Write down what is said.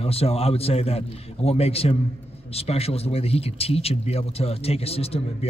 So I would say that what makes him special is the way that he could teach and be able to take a system and be